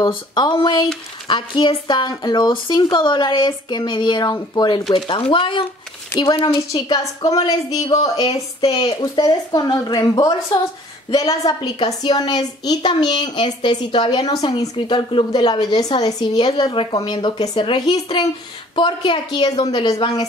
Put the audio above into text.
Los Onway. Aquí están los $5 que me dieron por el Wet n Wild. Y bueno, mis chicas, como les digo, ustedes con los reembolsos de las aplicaciones y también, si todavía no se han inscrito al Club de la Belleza de CVS, les recomiendo que se registren, porque aquí es donde les van a